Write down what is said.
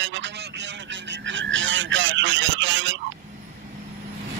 We're coming up behind Josh, we got Simon.